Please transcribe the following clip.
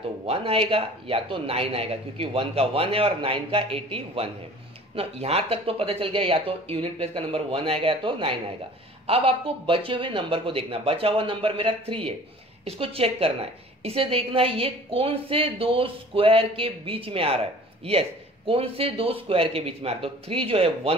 तो 1 आएगा या तो 9 आएगा, क्योंकि 1 का 1 है और 9 का 81 है ना। यहां तक तो पता चल गया, या तो यूनिट प्लेस का नंबर 1 आएगा या तो 9 आएगा। अब आपको बचे हुए नंबर को देखना, बचा हुआ नंबर मेरा 3 है, इसको चेक करना है, इसे देखना है ये कौन से दो स्क्वायर के बीच में आ रहा है। यस, कौन से दो स्क्वायर के बीच में आ रहा है, तो 3 जो है 1।